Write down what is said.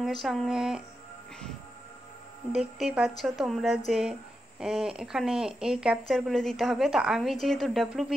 সঙ্গে সঙ্গে দেখতেই পাচ্ছ তোমরা যে এখানে এই ক্যাপচারগুলো দিতে হবে। তো আমি যেহেতু WB।